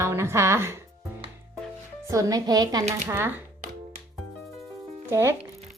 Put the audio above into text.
นะคะ ส่วนไม่แพ้กันนะคะ แจ็ค